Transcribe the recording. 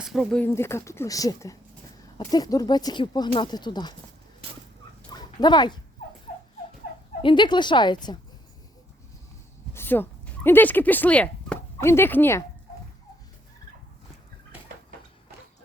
Спробую індика тут лишити, а тих дурбециків погнати туди. Давай. Індик лишається. Все. Індички пішли. Індик ні.